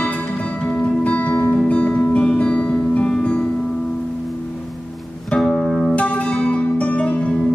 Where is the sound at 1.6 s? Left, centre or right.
Left.